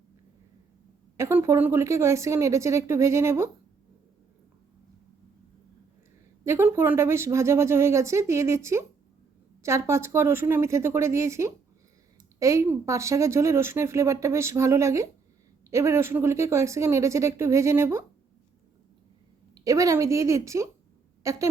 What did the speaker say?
এখন ফোড়নগুলিকে কয়েক সেকেন্ড নেড়ে চেড়ে একটু ভেজে নেব। দেখুন ফোড়নটা বেশ ভাজা ভাজা হয়ে গেছে। দিয়ে দিচ্ছি 4-5 কোয়া রসুন আমি থেতো করে দিয়েছি। এই পাট শাকের ঝোলে রসুনের ফ্লেভারটা বেশ ভালো লাগে। এবার রসুনগুলিকে কয়েক সেকেন্ড নেড়ে চেড়ে একটু ভেজে নেব। এবার আমি দিয়ে দিচ্ছি একটা